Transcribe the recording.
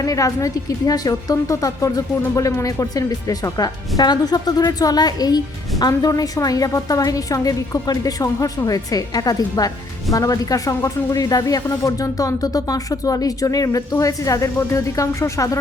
রাজনৈতিক ইতিহাসে অত্যন্ত তাৎপর্যপূর্ণ বলে মনে করছেন বিশ্লেষকরা। টানা 2 সপ্তাহ ধরে চলা এই আন্দোলনের সময় নিরাপত্তা বাহিনীর সঙ্গে বিক্ষোভকারীদের সংঘর্ষ হয়েছে একাধিকবার। মানবাধিকার সংগঠনগুলির দাবি, এখনও পর্যন্ত অন্তত 544 জনের মৃত্যু হয়েছে, যাদের মধ্যে অধিকাংশ সাধারণ।